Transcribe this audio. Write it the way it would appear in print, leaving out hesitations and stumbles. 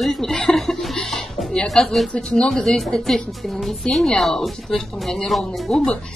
Жизни. И оказывается, очень много зависит от техники нанесения, учитывая, что у меня неровные губы.